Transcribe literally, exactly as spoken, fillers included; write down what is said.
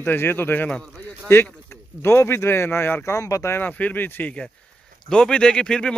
ये तो देखे ना, एक दो भी दे ना यार, काम बताए ना, फिर भी ठीक है। दो भी देगी फिर भी।